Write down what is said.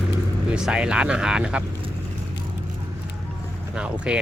คือไซส์ร้านอาหารนะครับ โอเค